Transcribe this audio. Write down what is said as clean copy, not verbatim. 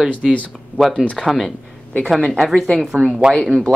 These weapons come in. They come in everything from white and black.